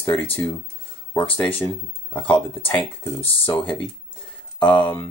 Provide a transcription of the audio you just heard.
X32 workstation. I called it the tank because it was so heavy.